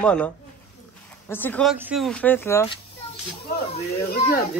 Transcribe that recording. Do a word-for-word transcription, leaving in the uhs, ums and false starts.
Mal, hein. Mais c'est quoi? Qu'est-ce que vous faites là? Je sais pas, mais regarde.